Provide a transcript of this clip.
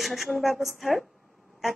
প্রশাসন ব্যবস্থার।